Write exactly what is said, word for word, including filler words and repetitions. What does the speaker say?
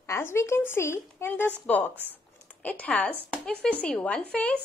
As we can see in this box, it has, if we see one face,